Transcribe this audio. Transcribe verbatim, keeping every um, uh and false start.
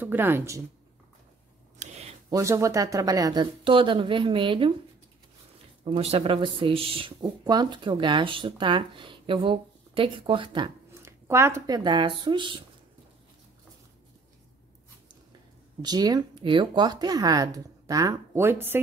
Grande. Hoje eu vou estar trabalhada toda no vermelho. Vou mostrar pra vocês o quanto que eu gasto, tá? Eu vou ter que cortar quatro pedaços de... Eu corto errado, tá? Oito centímetros.